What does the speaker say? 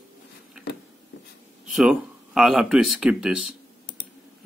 So I'll have to skip this.